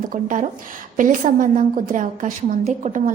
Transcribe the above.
అందుకుంటారు. పెళ్లి సంబంధం కుదిరే అవకాశం ఉంది. కుటుంబంలో.